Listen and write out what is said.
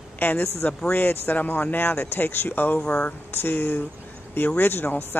And this is a bridge that I'm on now that takes you over to the original.